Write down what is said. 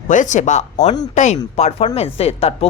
হয়েছে বা on time পারফরমেন্সে তার।